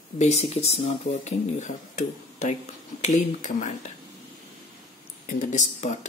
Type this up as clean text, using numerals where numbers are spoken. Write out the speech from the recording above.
Basic it's not working, you have to type clean command in the diskpart.